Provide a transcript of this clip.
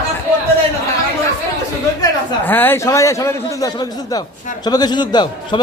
হ্যাঁ, এই সবাইকে সুযোগ দাও, সবাইকে সুযোগ দাও, সবাইকে সুযোগ দাও, সবাই।